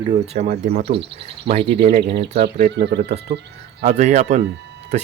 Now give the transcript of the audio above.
व्हिडिओच्या माध्यमातून माहिती देण्या घेण्याचा प्रयत्न करत असतो. आजही आपण.